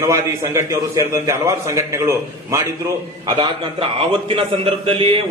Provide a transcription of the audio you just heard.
ಜನವಾದಿ ಸಂಘಟನೆಯವರು ಸೇರಿದಂತೆ ಹಲವಾರು ಸಂಘಟನೆಗಳು ಮಾಡಿದ್ರು. ಅದಾದ ನಂತರ ಆವತ್ತಿನ ಸಂದರ್ಭದಲ್ಲಿಯೇ.